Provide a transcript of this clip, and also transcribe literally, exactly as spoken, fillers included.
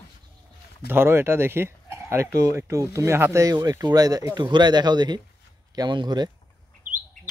ধরো এটা দেখি, আর একটু একটু তুমি হাতে একটু উড়াই, একটু ঘুরাই দেখাও দেখি কেমন ঘুরে।